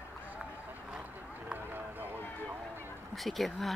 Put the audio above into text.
Où c'est qu'elle va?